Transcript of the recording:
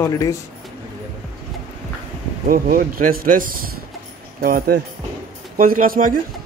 Holidays. ओहो dress dress, क्या बात है। कौन सी क्लास में आ गया?